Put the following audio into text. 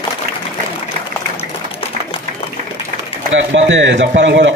Rakbate jakparangko.